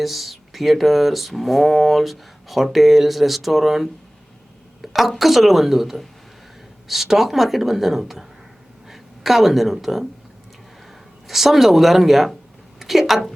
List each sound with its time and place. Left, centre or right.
0.0 s a woman's voice: centre
11.3 s speech: centre
12.8 s a sound: centre